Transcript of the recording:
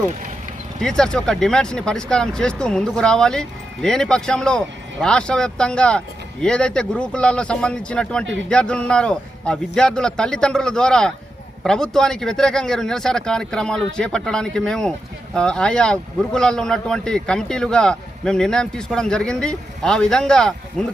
Teachers యొక్క డిమాండ్స్ని పరిష్కారం చేస్తూ ముందుకు రావాలి. లేని పక్షంలో రాష్ట్ర వ్యాప్తంగా ఏదైతే గురుకులాల్లో సంబంధించినటువంటి విద్యార్థులు ఉన్నారో ఆ విద్యార్థుల తల్లిదండ్రుల ద్వారా ప్రభుత్వానికి వ్యతిరేకంగా నిరసన కార్యక్రమాలు చేపట్టడానికి మేము ఆయా గురుకులాల్లో ఉన్నటువంటి కమిటీలుగా మేము నిర్ణయం తీసుకోవడం జరిగింది. ఆ విధంగా ముందు.